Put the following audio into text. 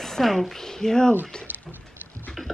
So cute.